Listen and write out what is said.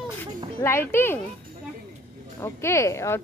Lighting, okay. और।